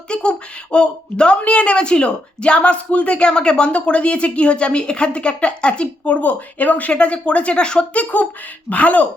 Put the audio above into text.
খুব ও দম নিয়ে নেমেছিল যে আমার স্কুল থেকে আমাকে বন্ধ করে দিয়েছে, কি হয়েছে, আমি এখান থেকে একটা অ্যাচিভ করব, এবং সেটা যে করেছে এটা সত্যি খুব ভালো।